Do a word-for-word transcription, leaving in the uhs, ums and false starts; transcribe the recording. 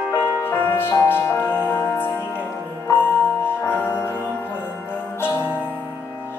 เพราะโชคชะตาที่กำหนดมาคือเพราะความตั้งใจ